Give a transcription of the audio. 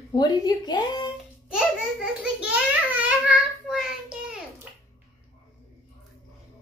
What did you get? This is the game I have one game.